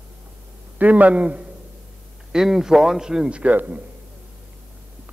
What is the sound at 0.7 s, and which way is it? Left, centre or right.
Speech, right.